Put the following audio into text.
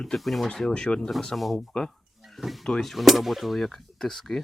Тут, так понимаю, стояла ще одна така сама губка. Тобто воно працювало як тиски.